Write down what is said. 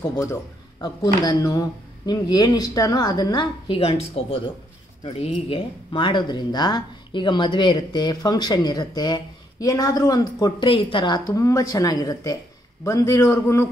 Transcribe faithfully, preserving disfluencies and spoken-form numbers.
ಅಂಟಿಸ್ಕೋಬೋದು. ಕುಂದನ್ನು ನಿಮ್ಗೆ ಏನು ಇಷ್ಟನೋ ಅದನ್ನು ಹೀಗೆ ಅಂಟಿಸ್ಕೋಬೋದು ನೋಡಿ. ಹೀಗೆ ಮಾಡೋದ್ರಿಂದ ಈಗ ಮದುವೆ ಇರುತ್ತೆ, ಫಂಕ್ಷನ್ ಇರುತ್ತೆ, ಏನಾದರೂ ಒಂದು ಕೊಟ್ಟರೆ ಈ ಥರ ತುಂಬ ಚೆನ್ನಾಗಿರುತ್ತೆ. ಬಂದಿರೋರ್ಗು.